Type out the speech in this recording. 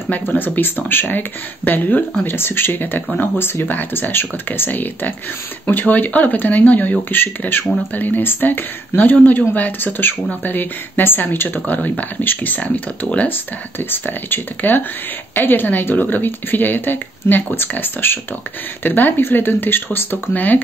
Megvan az a biztonság belül, amire szükségetek van ahhoz, hogy a változásokat kezeljétek. Úgyhogy alapvetően egy nagyon jó kis sikeres hónap elé néztek, nagyon-nagyon változatos hónap elé, ne számítsatok arra, hogy bármi is kiszámítható lesz, tehát ezt felejtsétek el. Egyetlen egy dologra figyeljetek, ne kockáztassatok. Tehát bármiféle döntést hoztok meg,